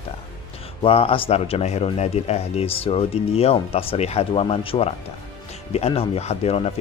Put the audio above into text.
وأصدر جماهير النادي الأهلي السعودي اليوم تصريحات ومنشورات بأنهم يحضرون في.